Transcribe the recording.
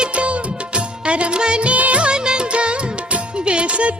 ಅರಮನೆ ಆನಂದ. ಬೇಸ.